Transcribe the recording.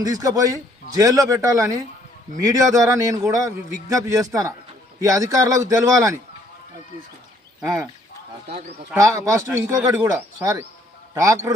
తీసుకుపోయి జైల్లో పెట్టాలని మీడియా ద్వారా నేను కూడా విజ్ఞప్తి చేస్తాను, ఈ అధికారులకు తెలవాలని. ఫస్ట్ ఇంకొకటి కూడా, సారీ, ట్రాక్టర్.